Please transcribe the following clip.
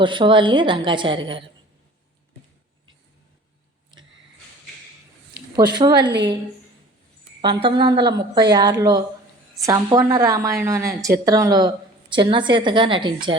పుష్పవల్లి రంగాచారి గారు. పుష్పవల్లి 1936లో సంపూర్ణ రామాయణం అనే చిత్రంలో చిన్న సీతగా నటించారు.